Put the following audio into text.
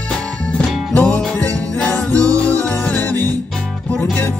No tengas duda de mí, porque